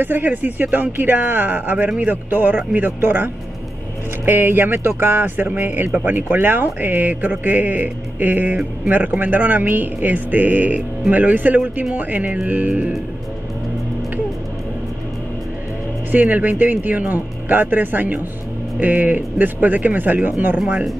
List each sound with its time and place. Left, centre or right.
0.0 s speech: right
4.3 s speech: right
16.1 s speech: right